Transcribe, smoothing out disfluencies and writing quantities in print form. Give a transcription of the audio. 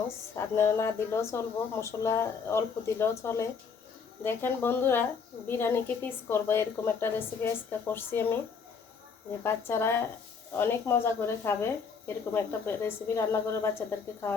আপনারা না দিলেও চলবো, মশলা অল্প দিলেও চলে। দেখেন বন্ধুরা, বিরিয়ানিকে পিস করবো এরকম একটা রেসিপি আজকে করছি আমি, যে বাচ্চারা অনেক মজা করে খাবে। এরকম একটা রেসিপি রান্না করে বাচ্চাদেরকে খাওয়া।